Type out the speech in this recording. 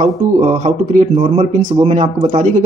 How to create normal pins वो मैंने आपको बता दिया कि।